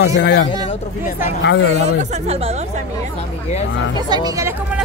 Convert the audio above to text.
Hacen allá? El otro fin de semana. Ah, de verdad, pues. San Salvador, San Miguel. San Miguel. Ah. San Miguel es como la